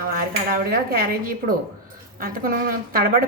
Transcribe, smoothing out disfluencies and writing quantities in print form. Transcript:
వారికి హడావిడిగా క్యారేజీ ఇప్పుడు అంతకును తడబడి.